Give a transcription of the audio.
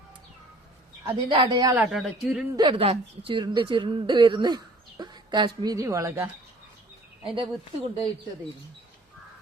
അതിന്റെ അടയാളാട്ടോ ചുരുണ്ട് എടുത്താ ചുരുണ്ട് ചുരുണ്ട് വരുന്ന കാശ്മീരി മുളക. അതിന്റെ വിത്ത് കൊണ്ടുപോയി ഇട്ടതായിരുന്നു.